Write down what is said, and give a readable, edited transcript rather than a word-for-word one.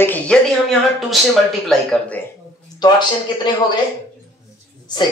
देखिए यदि हम यहां 2 से मल्टीप्लाई कर दें तो ऑक्सीजन कितने हो गए? 6।